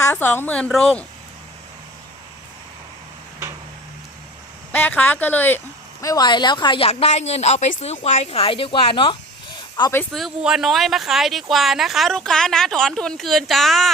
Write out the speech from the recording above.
20,000 รุ่ง แม่ค้าก็เลยไม่ไหวแล้วค่ะ อยากได้เงินเอาไปซื้อควายขายดีกว่าเนาะ เอาไปซื้อวัวน้อยมาขายดีกว่านะคะ ลูกค้านะถอนทุนคืนจ้า